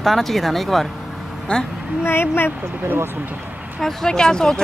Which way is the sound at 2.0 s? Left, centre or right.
Left.